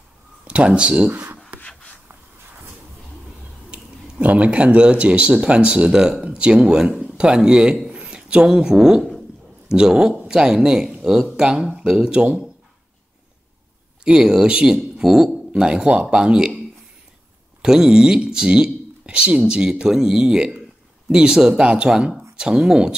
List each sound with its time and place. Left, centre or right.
0.5 s speech: right
1.6 s a sound: left
3.7 s speech: right; by 11.2 s centre
11.2 s speech: centre
14.0 s a woman's voice: centre
17.6 s speech: centre